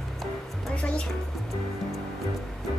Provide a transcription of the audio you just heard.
我是说一禅。